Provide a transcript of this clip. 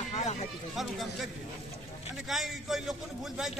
સારું કામ કરીએ અને કાંઈ કોઈ લોકોને ભૂલ ભાઈ.